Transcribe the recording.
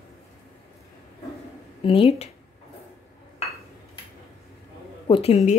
मीठ, कोथिंबीर.